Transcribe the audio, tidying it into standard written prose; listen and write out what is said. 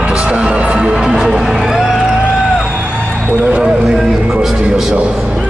To stand up for your people, whatever may be the cost to yourself.